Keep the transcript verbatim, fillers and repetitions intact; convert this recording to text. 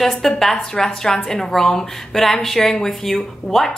Just the best restaurants in Rome, but I'm sharing with you what